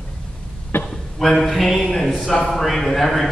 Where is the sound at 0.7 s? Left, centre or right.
Left.